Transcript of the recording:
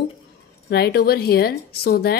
Write over here so that.